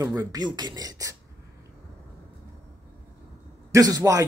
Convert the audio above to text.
Rebuking it. This is why